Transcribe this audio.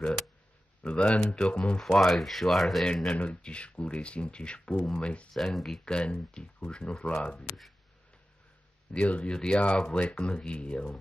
Levanto-a como um faixo a arder na noite escura e sinto espuma e sangue e cânticos nos lábios. Deus e o diabo é que me guiam.